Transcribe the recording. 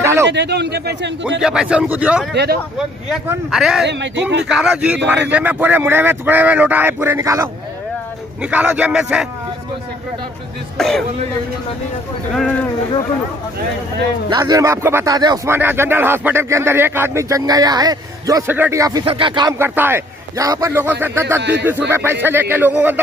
निकालो। दे दो उनके पैसे, उनको। उनके पैसे उनको दियो। दे दो। अरे तुम निकालो जी, तुम्हारे जेब में पूरे मुड़े हुए टुकड़े हुए लोटा है पूरे, निकालो निकालो जेब में से। नाज़रीन, आपको बता दें, उस्मानिया जनरल हॉस्पिटल के अंदर एक आदमी जंगया है जो सिक्योरिटी ऑफिसर का काम करता है। यहाँ पर लोगों से 10-10 20-20 रुपए पैसे लेके लोगों को।